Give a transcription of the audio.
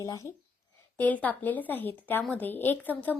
आहे. तेल तापलेलंच आहे, त्यामध्ये 1 चमचा.